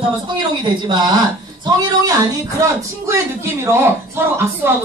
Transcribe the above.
하면 성희롱이 되지만 성희롱이 아닌 그런 친구의 느낌으로 서로 악수하고.